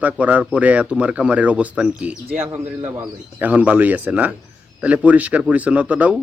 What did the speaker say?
করার পরে তোমার খামারের অবস্থান কি? জি আলহামদুলিল্লাহ ভালোই। এখন ভালোই আছে না? তাহলে পরিষ্কার পরিচ্ছন্নতাটাও।